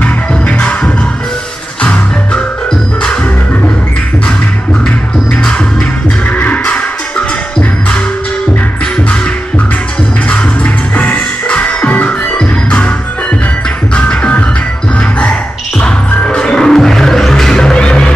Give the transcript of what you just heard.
(no speech)